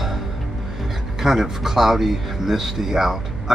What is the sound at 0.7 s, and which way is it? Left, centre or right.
Speech, centre.